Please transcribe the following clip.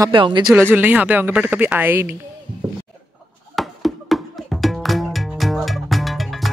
यहाँ पे आऊंगे झूला झूलने, यहाँ पे आऊंगे, बट कभी आए ही नहीं।